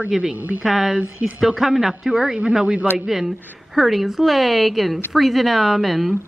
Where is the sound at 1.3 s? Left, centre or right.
Centre.